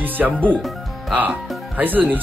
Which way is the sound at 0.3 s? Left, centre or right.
Centre.